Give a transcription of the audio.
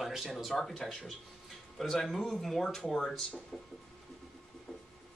I understand those architectures. But as I move more towards